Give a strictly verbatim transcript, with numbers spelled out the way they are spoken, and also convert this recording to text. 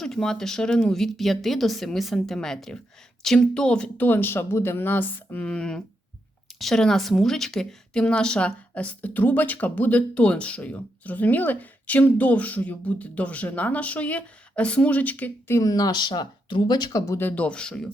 Мати ширину від п'яти до семи сантиметрів. Чим тонша буде в нас ширина смужечки, тим наша трубочка буде тоншою. Зрозуміли? Чим довшою буде довжина нашої смужечки, тим наша трубочка буде довшою.